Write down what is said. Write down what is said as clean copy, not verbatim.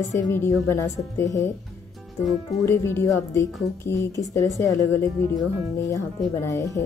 से वीडियो बना सकते हैं। तो पूरे वीडियो आप देखो कि किस तरह से अलग अलग वीडियो हमने यहाँ पे बनाए हैं।